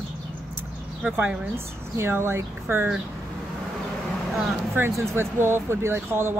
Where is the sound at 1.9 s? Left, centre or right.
Right.